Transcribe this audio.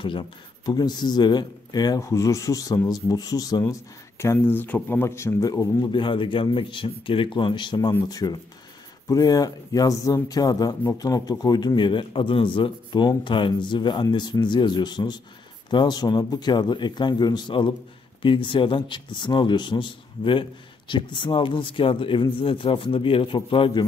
Hocam. Bugün sizlere eğer huzursuzsanız, mutsuzsanız kendinizi toplamak için ve olumlu bir hale gelmek için gerekli olan işlemi anlatıyorum. Buraya yazdığım kağıda nokta nokta koyduğum yere adınızı, doğum tarihinizi ve anne isminizi yazıyorsunuz. Daha sonra bu kağıdı ekran görüntüsü alıp bilgisayardan çıktısını alıyorsunuz ve çıktısını aldığınız kağıdı evinizin etrafında bir yere toprağa gömüp.